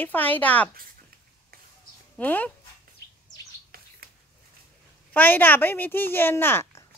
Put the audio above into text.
ไฟดับ หืม ไฟดับไม่มีที่เย็นน่ะ